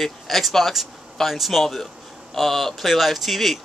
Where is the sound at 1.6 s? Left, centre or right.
Centre.